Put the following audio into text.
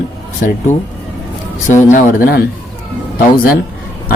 Sorry, two. So என்ன வருதுன்னா 1000.